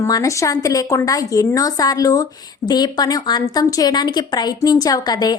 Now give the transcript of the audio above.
మనశ్శాంతి లేకుండా ఎన్నోసార్లు దీపను అంతం చేయడానికి ప్రయత్నించావు కదే.